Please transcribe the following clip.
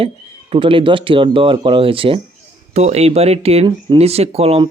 Totally 10টি rod ব্যবহার করা হয়েছে। তো এই বাড়িটির নিচে কলম।